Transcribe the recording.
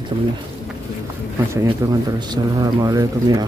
Teman ya. Masanya teman terus. Assalamualaikum ya.